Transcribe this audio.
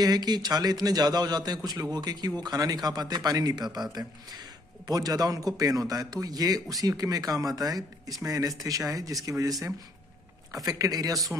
है कि छाले इतने ज़्यादा हो जाते हैं कुछ लोगों के कि वो खाना नहीं खा पाते, पानी नहीं पी पाते, बहुत ज़्यादा उनको पेन होता है। तो ये उसी के में काम आता है। इसमें एनेस्थीसिया है जिसकी वजह से अफेक्टेड एरिया सुन।